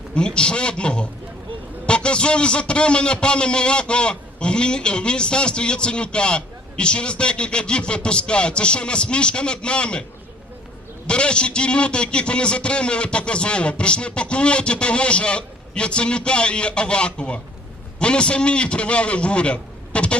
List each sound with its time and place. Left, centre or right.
0.1 s a man's voice: centre
11.0 s a man's voice: centre